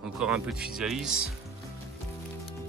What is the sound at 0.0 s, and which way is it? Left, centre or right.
Speech, centre.